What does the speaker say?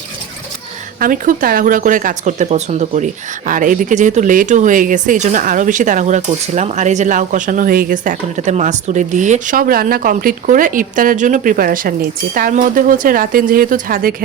আমি খুব তাড়াহুড়া করে কাজ করতে পছন্দ করি, আর এদিকে যেহেতু লেটও হয়ে গেছে এই জন্য আরও বেশি তাড়াহুড়া করছিলাম। আর এই যে লাউ কষানো হয়ে গেছে, এখন এটাতে মাছ তুলে দিয়ে সব রান্না কমপ্লিট করে ইফতারের জন্য প্রিপারেশন নিচ্ছি। তার মধ্যে হচ্ছে রাতে যেহেতু ছাদে।